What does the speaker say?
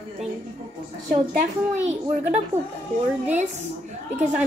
thing. So definitely we're gonna record this because I